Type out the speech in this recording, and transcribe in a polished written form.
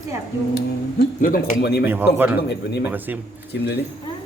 แซ่บอยู่ เนื้อต้องขมกว่านี้ไหม นี่พอ ต้องขมต้องเผ็ดกว่านี้ไหม พอกระซิม ชิมดูดิ